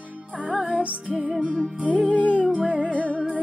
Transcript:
Ask Him, He will.